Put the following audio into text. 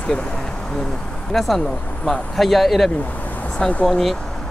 けどね。皆さんの、タイヤ選びの参考に。